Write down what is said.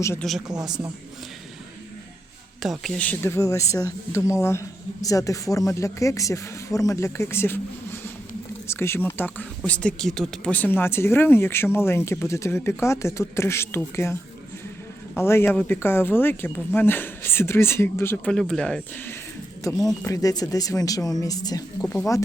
Дуже-дуже класно. Так, я ще дивилася, думала взяти форми для кексів. Форми для кексів, скажімо так, ось такі тут по 17 гривень, якщо маленькі будете випікати, тут 3 штуки. Але я випікаю великі, бо в мене всі друзі їх дуже полюбляють. Тому прийдеться десь в іншому місці купувати.